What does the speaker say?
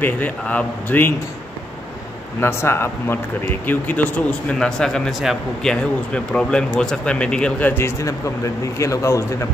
पहले आप ड्रिंक नशा आप मत करिए, क्योंकि दोस्तों उसमें नशा करने से आपको क्या है, उसमें प्रॉब्लम हो सकता है मेडिकल का। जिस दिन आपका मेडिकल होगा उस दिन।